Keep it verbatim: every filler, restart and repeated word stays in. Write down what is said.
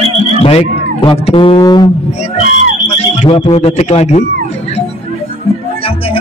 Baik, waktu dua puluh detik lagi.